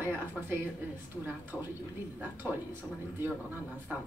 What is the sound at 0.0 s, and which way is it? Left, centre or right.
Speech, right.